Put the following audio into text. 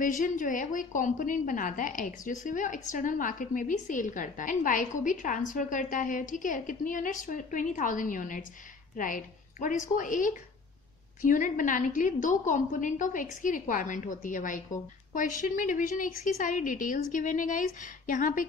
Division जो है वो एक कंपोनेंट बनाता है एक्स, जिसे वो एक्सटर्नल मार्केट में भी सेल करता है एंड वाई को भी ट्रांसफर करता है, ठीक है। कितनी units? 20,000 units, right. और इसको एक यूनिट बनाने के लिए दो component of x की रिक्वायरमेंट होती है वाई को। क्वेश्चन में डिवीजन एक्स की सारी डिटेल्स गिवन है गाइज। यहाँ पे।